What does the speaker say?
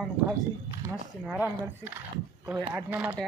ખાવશી, મસ્તીનો આરામ કરશી. તો હવે આજના માટે.